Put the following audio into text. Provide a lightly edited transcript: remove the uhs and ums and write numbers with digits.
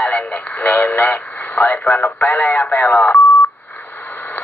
Niin. Olit ruvennut pelejä pelaa.